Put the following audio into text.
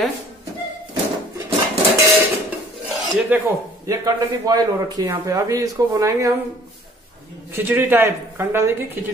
ये देखो, ये कंडली बॉयल हो रखी है यहाँ पे। अभी इसको बनाएंगे हम खिचड़ी टाइप, कंडली की खिचड़ी।